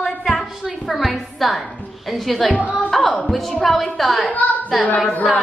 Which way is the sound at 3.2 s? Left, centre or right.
Centre.